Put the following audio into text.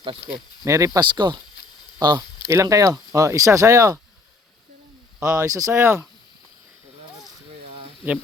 Pasko. Merry Pasko. Oh, ilan kayo? Oh, isa sa'yo. Oh, isa sa'yo.